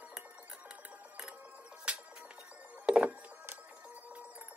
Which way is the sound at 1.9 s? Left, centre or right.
Centre.